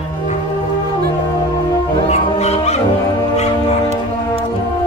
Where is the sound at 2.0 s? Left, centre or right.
Left.